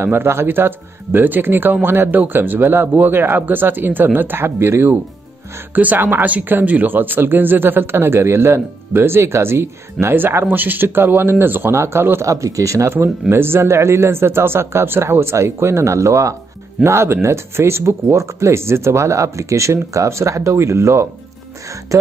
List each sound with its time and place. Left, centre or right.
0.0 s speech: right
12.3 s speech: right